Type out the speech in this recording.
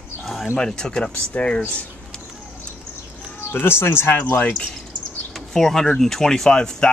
I might have took it upstairs. But this thing's had like 425,000.